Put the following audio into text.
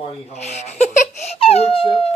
Funny how that works. Oh, except.